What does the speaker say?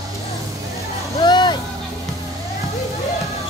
Good.